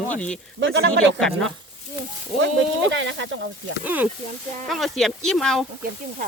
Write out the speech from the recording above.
อีหลี มันสีเดียวกันเนาะ โอ้ย เบอร์จิ้มไม่ได้นะคะ ต้องเอาเสียม ต้องเอาเสียมจิ้มเอา เสียมจิ้มค่ะ